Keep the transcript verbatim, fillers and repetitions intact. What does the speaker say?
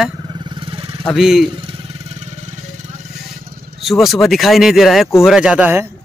अभी सुबह सुबह दिखाई नहीं दे रहा है, कोहरा ज़्यादा है।